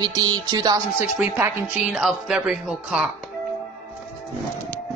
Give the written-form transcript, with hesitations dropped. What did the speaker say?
2006 repackaging of Beverly Hill Cop.